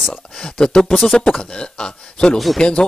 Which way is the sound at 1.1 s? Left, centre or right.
Centre.